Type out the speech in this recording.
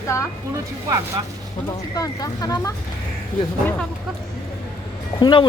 Uno 50? Uno 50 하나만? 두 개 사봐. 사볼까? 콩나물.